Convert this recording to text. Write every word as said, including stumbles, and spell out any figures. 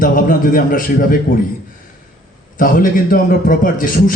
ভাবনা যদি আমরা সেভাবে করি, তাহলে কিন্তু আমরা প্রপার যে।